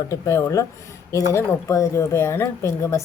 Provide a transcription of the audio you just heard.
ടിപ്പേ ഉള്ളൂ. ഇതിന് 30 രൂപയാണ്. പിങ്ക്.